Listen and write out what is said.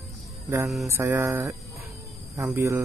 Dan saya ngambil.